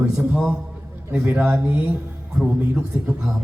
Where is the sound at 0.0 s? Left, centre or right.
Right.